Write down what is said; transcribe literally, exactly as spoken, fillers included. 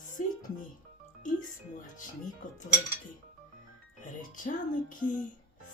Ситні і смачні котлети. Гречаники.